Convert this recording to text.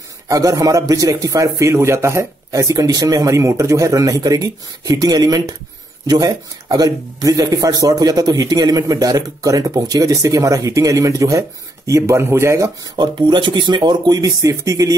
अगर हमारा bridge rectifier fail हो जाता है, ऐसी कंडीशन में हमारी मोटर जो है रन नहीं करेगी। हीटिंग एलिमेंट जो है, अगर bridge rectifier short हो जाता है तो हीटिंग एलिमेंट में डायरेक्ट करंट पहुंचेगा, जिससे कि हमारा हीटिंग एलिमेंट जो है ये बर्न हो जाएगा। और पूरा चूंकि इसमें और कोई भी सेफ्टी के लिए।